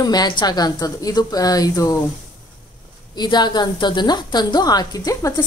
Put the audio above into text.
Match ಆಗೋಂಥದ್ದು, ಇದು ಇದಾಗಂಥದ್ದನ್ನ ತಂದು ಹಾಕಿದ್ದೆ. ಮತ್ತೆ.